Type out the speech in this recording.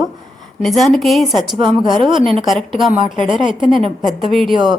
నిజానికి సత్యభామ గారు నేను కరెక్ట్గా మాట్లాడారు. అయితే నేను పెద్ద వీడియో.